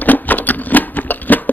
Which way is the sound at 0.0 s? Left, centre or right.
Left.